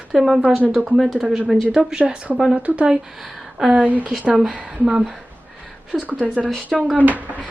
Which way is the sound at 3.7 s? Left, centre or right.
Right.